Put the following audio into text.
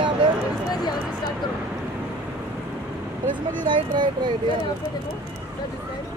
करिश्मा जी यहाँ से स्टार्ट करो। Karishma ji right right right यहाँ पे देखो।